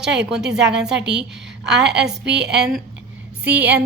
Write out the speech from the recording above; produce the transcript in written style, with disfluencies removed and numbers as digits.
29 जागांसाठी ISPNCN.